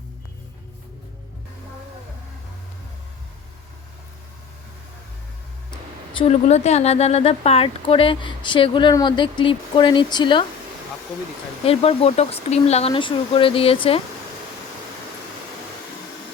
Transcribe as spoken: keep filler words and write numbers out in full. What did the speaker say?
চুলগুলোতে আলাদা আলাদা পার্ট করে সেগুলোর মধ্যে ক্লিপ করে নিচ্ছিল। आपको भी दिखाई। এরপর বোটক্স ক্রিম লাগানো শুরু করে দিয়েছে।